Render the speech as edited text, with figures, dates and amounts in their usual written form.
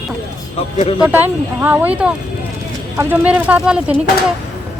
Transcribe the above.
तो टाइम, हाँ वही तो, अब जो मेरे साथ वाले थे निकल गए।